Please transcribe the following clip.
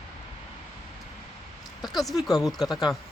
Taka zwykła wódka, taka.